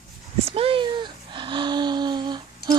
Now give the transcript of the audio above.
Smile.